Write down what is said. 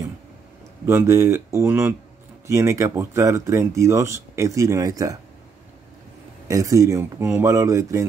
Donde uno tiene que apostar 32 Ethereum, ahí está. Ethereum con un valor de